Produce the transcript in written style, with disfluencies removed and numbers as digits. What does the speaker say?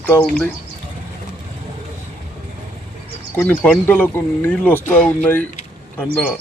ఉంది. కొన్ని పంటలకు నీళ్ళు వస్తూ ఉన్నాయి అన్న.